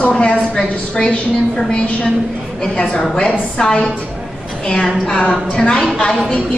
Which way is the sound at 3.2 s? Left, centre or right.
Centre.